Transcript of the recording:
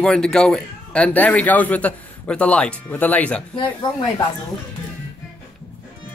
Wanted to go, and there he goes with the light, with the laser. No, wrong way, Basil.